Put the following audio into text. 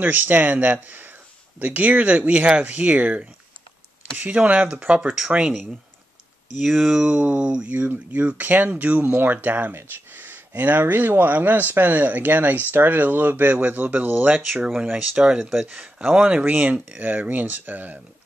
Understand that the gear that we have here, if you don't have the proper training, you can do more damage. And I really want, I'm going to spend, again, I started a little bit with a little bit of lecture when I started, but I want to